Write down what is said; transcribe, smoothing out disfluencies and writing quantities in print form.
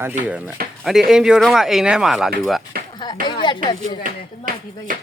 အန်တီပဲမဲ့အန်တီအိမ်ပြိုတော့ကအိမ်ထဲမှာလားလူက အိမ်ပြထွက်ပြေးတယ်ကျမဒီဘက်။